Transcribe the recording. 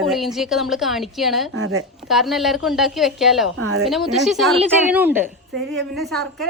പുളിയിഞ്ചിയൊക്കെ നമ്മൾ കാണിക്കുകയാണ്. അതെ. കാരണം എല്ലാവർക്കും ഉണ്ടാക്കി വെക്കാലോ. പിന്നെ മുത്തശ്ശി സെയില് ചെയ്യണുണ്ട്. ശരി, പിന്നെ ശർക്കര.